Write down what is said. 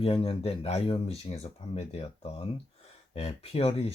여 년대 라이온 미싱에서 판매되었던 피어리.